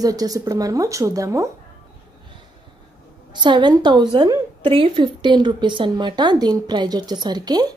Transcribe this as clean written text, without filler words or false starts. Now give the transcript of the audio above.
వచ్చేసి ఇప్పుడు మనము చూద్దాము. 7315 రూపీస్ అనమాట దీని ప్రైస్ వచ్చేసరికి.